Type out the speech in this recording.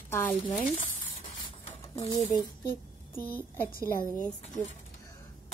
Almonds. ये देखिए कितनी अच्छी लग रही है इसकी।